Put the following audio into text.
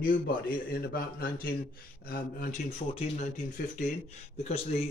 New body in about 1914, 1915, because the